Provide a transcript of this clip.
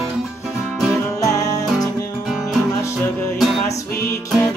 Little afternoon, you're my sugar, you're my sweet candy.